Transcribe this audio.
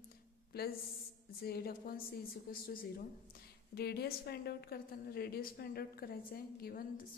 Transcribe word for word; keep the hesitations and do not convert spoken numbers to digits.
plus Z upon C is equals to zero. Radius find out करताना radius find out करायचं आहे. Given.